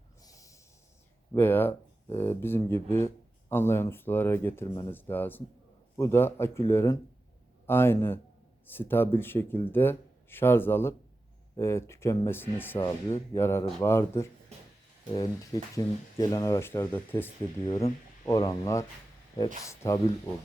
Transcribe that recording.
Veya bizim gibi anlayan ustalara getirmeniz lazım. Bu da akülerin aynı stabil şekilde şarj alıp tükenmesini sağlıyor. Yararı vardır. Nitekim gelen araçlarda test ediyorum. Oranlar hep stabil oluyor.